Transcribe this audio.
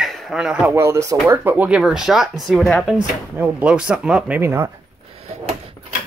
I don't know how well this will work, but we'll give her a shot and see what happens. Maybe we'll blow something up, maybe not.